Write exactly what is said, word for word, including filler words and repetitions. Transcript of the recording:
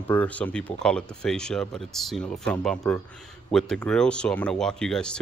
Some people call it the fascia, but it's, you know, the front bumper with the grill. So I'm gonna walk you guys to